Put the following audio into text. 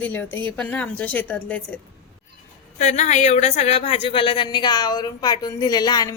दिले होते. हे पण ना आमच्या शेतातलेच आहेत. तर ना हा एवढा सगळा भाजीपाला त्यांनी गावावरून पाठवून दिलेला आणि.